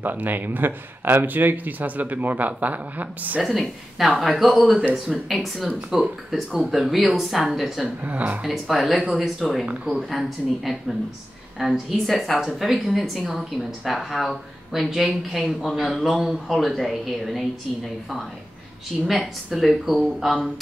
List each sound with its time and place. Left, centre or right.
0.0 s speech: right
3.4 s speech: centre
8.0 s speech: right
8.4 s speech: centre
19.0 s speech: centre